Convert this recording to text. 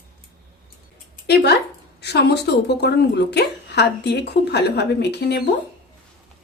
এবার সমস্ত উপকরণগুলোকে হাত দিয়ে খুব ভালোভাবে মেখে নেব।